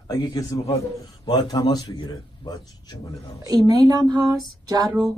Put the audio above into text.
اگه کسی بخواد باید تماس بگیره، باید چگونه تماس؟ ایمیل هم هست. جراح.